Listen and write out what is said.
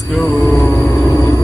Go.